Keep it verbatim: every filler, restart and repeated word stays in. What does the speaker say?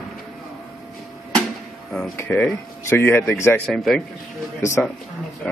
Okay. So you had the exact same thing this time?